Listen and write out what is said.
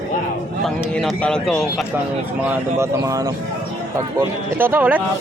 Tangina talaga oh. Sa mga ano ba mga ano. Tag 4. Ito ulit.